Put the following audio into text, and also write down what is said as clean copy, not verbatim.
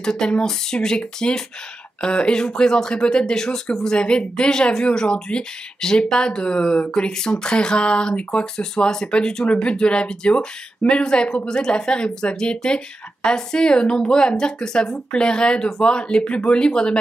Totalement subjectif. Et je vous présenterai peut-être des choses que vous avez déjà vues aujourd'hui. J'ai pas de collection très rare ni quoi que ce soit, c'est pas du tout le but de la vidéo, mais je vous avais proposé de la faire et vous aviez été assez nombreux à me dire que ça vous plairait de voir les plus beaux livres de ma